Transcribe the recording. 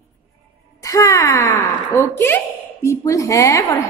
Tha. Okay? People have or